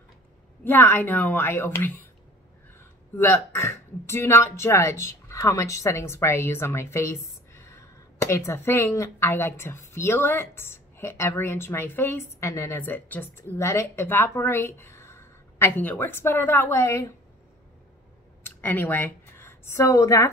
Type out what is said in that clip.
Yeah, I know, I over... Look, do not judge how much setting spray I use on my face. It's a thing. I like to feel it hit every inch of my face, and then as it just let it evaporate. I think it works better that way. Anyway, so that's